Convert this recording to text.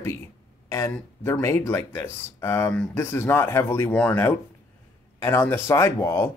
And they're made like this. This is not heavily worn out. And on the sidewall,